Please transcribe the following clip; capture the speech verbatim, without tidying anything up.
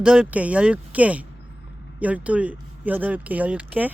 여덟 개, 열 개, 열둘, 여덟 개, 열 개.